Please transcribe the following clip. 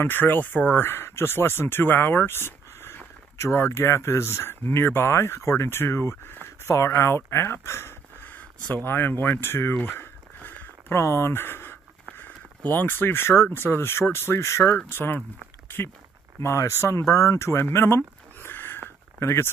On trail for just less than 2 hours. Girard Gap is nearby, according to FarOut app. So I am going to put on a long sleeve shirt instead of the short sleeve shirt, so I don't keep my sunburn to a minimum. Gonna get